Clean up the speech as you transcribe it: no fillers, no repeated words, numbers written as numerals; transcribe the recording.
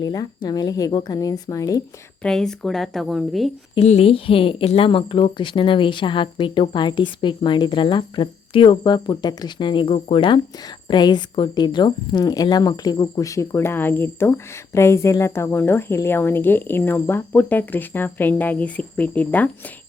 ಆಮೇಲೆ ಹೇಗೋ ಕನ್ವಿನ್ಸ್ ಮಾಡಿ ಪ್ರೈಸ್ ಕೂಡ ತಗೊಂಡ್ವಿ. ಇಲ್ಲಿ ಎಲ್ಲ ಮಕ್ಕಳು ಕೃಷ್ಣನ ವೇಷ ಹಾಕಿಬಿಟ್ಟು ಪಾರ್ಟಿಸಿಪೇಟ್ ಮಾಡಿದ್ರಲ್ಲ, ಪ್ರತಿಯೊಬ್ಬ ಪುಟ್ಟ ಕೃಷ್ಣನಿಗೂ ಕೂಡ ಪ್ರೈಸ್ ಕೊಟ್ಟಿದ್ದರು. ಎಲ್ಲ ಮಕ್ಕಳಿಗೂ ಖುಷಿ ಕೂಡ ಆಗಿತ್ತು. ಪ್ರೈಸ್ ಎಲ್ಲ ತಗೊಂಡು ಇಲ್ಲಿ ಅವನಿಗೆ ಇನ್ನೊಬ್ಬ ಪುಟ್ಟ ಕೃಷ್ಣ ಫ್ರೆಂಡಾಗಿ ಸಿಕ್ಬಿಟ್ಟಿದ್ದ.